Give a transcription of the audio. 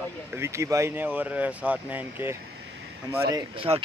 विकी भाई ने और साथ में इनके हमारे।